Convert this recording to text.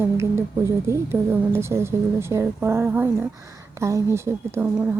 আমি কিন্তু পুজো দিই। তো তোমাদের সাথে সেগুলো শেয়ার করার হয় না, টাইম হিসেবে তো আমার।